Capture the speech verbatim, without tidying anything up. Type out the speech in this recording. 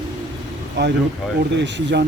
Ayrılıp Yok, hayır. orada yaşayacağını.